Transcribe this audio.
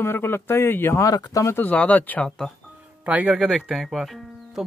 मेरे को लगता है ये यहाँ रखता मैं तो ज़्यादा अच्छा आता। ट्राई करके देखते हैं एक बार। तो।